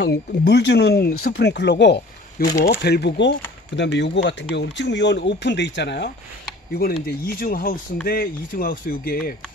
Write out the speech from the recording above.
물 주는 스프링클러고, 요거 밸브고, 그 다음에 요거 같은 경우는 지금 이건 오픈돼 있잖아요. 이거는 이제 이중 하우스인데, 이중 하우스 요게.